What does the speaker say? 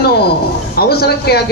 ಅವಸರಕ್ಕೆ.